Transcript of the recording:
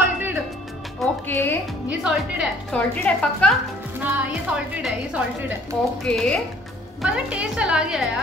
Salted. Okay, ये salted है। Salted है पक्का? हाँ ये सॉल्टेड है, ये सॉल्टेड है। ओके, मतलब टेस्ट चला गया यार।